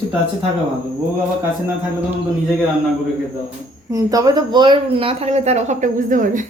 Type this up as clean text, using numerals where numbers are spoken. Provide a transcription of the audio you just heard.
টাচে থাকা ভালো, বউ আবার কাছে না থাকলে তখন তো নিজেকে রান্না করে খেতে হবে। তবে তো বউ না থাকলে তার অভাবটা বুঝতে পারবে।